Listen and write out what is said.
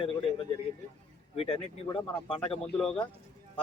కూడా ఇవ్వడం జరిగింది. వీటన్నిటిని కూడా మనం పండగ ముందులోగా.